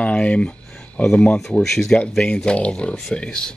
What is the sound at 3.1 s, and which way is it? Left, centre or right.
Speech, centre.